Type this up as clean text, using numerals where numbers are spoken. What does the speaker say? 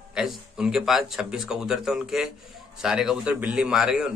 Guys उनके पास 26 कबूतर थे, उनके सारे कबूतर बिल्ली मार गए।